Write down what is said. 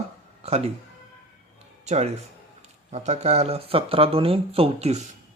खाली 40. आता काय आलं? 17 दोन्ही 34.